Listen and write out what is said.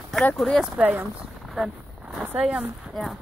Re, kur iespējams. Te mēs ejam, jā.